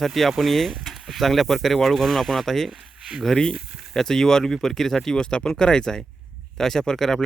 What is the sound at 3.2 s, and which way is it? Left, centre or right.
Speech, centre.